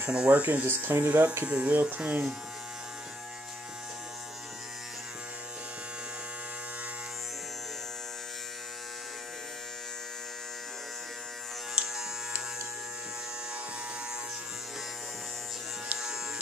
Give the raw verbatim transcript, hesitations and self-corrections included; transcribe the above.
Gonna work it and just clean it up, keep it real clean.